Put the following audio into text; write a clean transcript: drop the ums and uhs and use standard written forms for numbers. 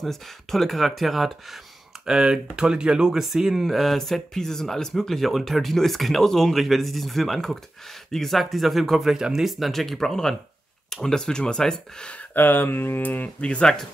Ist, tolle Charaktere hat, tolle Dialoge, Szenen, Set-Pieces und alles Mögliche. Und Tarantino ist genauso hungrig, wenn er sich diesen Film anguckt. Wie gesagt, dieser Film kommt vielleicht am nächsten an Jackie Brown ran. Und das will schon was heißen. Wie gesagt,